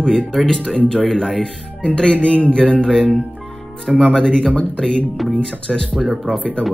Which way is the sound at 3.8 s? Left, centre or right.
Centre.